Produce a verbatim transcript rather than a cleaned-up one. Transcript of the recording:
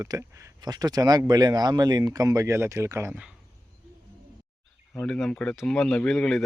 First ಚೆನ್ನಾಗಿ ಬೆಳೆಯೋಣ, ಆಮೇಲೆ income ಬಗ್ಗೆ ಎಲ್ಲ ತಿಳ್ಕೊಳ್ಳೋಣ. ನೋಡಿ, ನಮ್ಮ ಕಡೆ ತುಂಬ ನವಿಲುಗಳಿದೆ.